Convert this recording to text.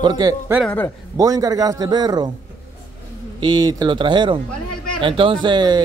Porque, espérame, espérame, vos encargaste berro y te lo trajeron. ¿Cuál es el berro? Entonces,